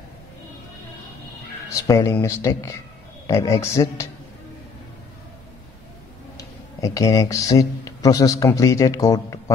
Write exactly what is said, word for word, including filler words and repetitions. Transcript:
Spelling mistake, type exit, again exit. Process completed, code.